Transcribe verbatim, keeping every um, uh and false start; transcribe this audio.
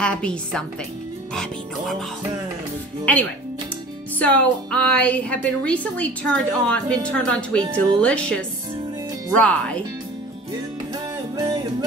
Abby something. Abby Normal. Anyway, so I have been recently turned on, been turned on to a delicious rye.